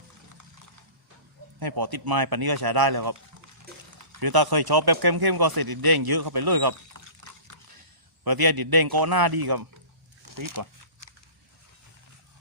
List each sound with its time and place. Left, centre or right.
1.5 s a man's voice: right